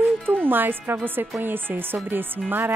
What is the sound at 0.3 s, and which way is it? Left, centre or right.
Speech, right.